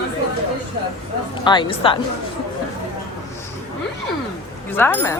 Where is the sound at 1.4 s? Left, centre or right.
Centre.